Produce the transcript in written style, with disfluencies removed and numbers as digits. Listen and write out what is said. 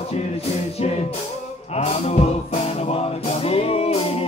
Chitty, chitty, chitty. I'm the wolf and I wanna come.